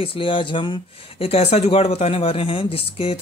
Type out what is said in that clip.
इसलिए आज हम एक ऐसा जुगाड़ बताने वाले हैं जिसके